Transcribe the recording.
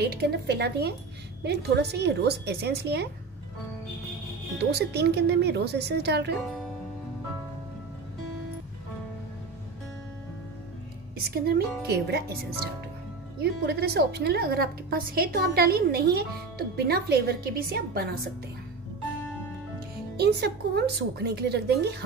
Plate के अंदर फैला दिए हैं। मैंने थोड़ा सा ये रोज़ एसेंस लिया है, 2 से 3 के अंदर मैं रोज़ एसेंस डाल रही हूँ। इसके अंदर मैं केवड़ा एसेंस डाल रही हूँ। ये भी पूरी तरह से ऑप्शनल है, अगर आपके पास है तो आप डालिए, नहीं है तो बिना फ्लेवर के भी इसे आप बना सकते हैं। इन सबको हम सूखने के लिए रख देंगे।